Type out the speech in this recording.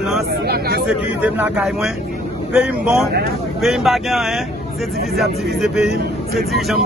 Vyolans, gen sekirite m lakay mwen. Peyi m bon, peyi m pa gen anyen, se divize y ap divize peyi m, se dirijan m.